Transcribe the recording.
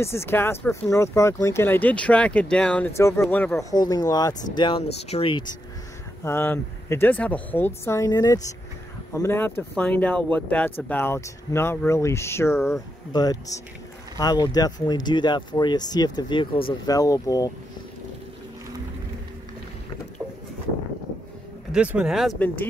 This is Casper from NorthPark Lincoln. I did track it down. It's over at one of our holding lots down the street. It does have a hold sign in it. I'm gonna have to find out what that's about. Not really sure, but I will definitely do that for you, see if the vehicle's available. But this one has been